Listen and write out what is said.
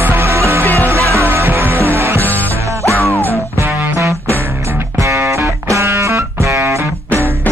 Something to fear now.